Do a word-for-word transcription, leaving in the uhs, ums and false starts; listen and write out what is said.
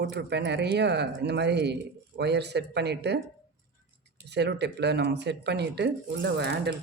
போட்டிருப்பேன் நிறையா. இந்த மாதிரி ஒயர் செட் பண்ணிவிட்டு, செலோ டேப்பில் நம்ம செட் பண்ணிவிட்டு உள்ளே ஹேண்டில்.